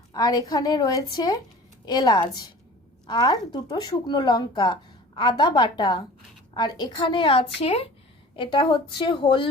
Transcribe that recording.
আর এখানে রয়েছে এলাচ আর দুটো শুকনো লঙ্কা, আদা বাটা, আর এখানে আছে এটা হচ্ছে।